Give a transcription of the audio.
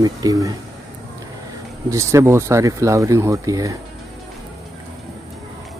मिट्टी में, जिससे बहुत सारी फ्लावरिंग होती है।